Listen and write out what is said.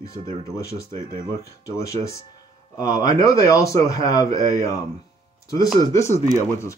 You said they were delicious. They look delicious. I know they also have a so this is the what's this?